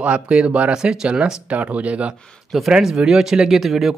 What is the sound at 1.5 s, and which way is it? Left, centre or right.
Speech, right.